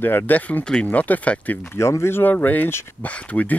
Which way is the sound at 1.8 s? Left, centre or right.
Left.